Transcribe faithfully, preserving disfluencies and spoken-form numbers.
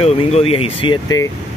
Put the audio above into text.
Domingo diecisiete.